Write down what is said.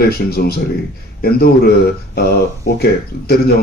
ரிலேஷன்ஸும் சரி, எந்த ஒரு ஓகே தெரிஞ்சவங்க.